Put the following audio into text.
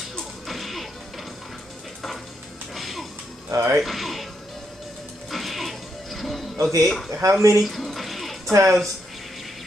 Alright. Okay, how many times?